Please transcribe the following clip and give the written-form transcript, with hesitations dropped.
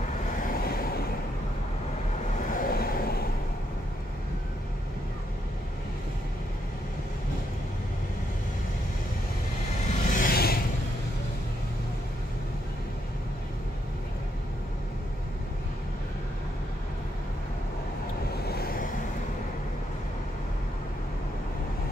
(no speech)